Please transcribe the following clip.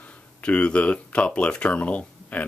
to the top left terminal and